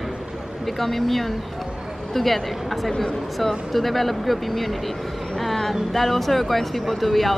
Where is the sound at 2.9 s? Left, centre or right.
Centre.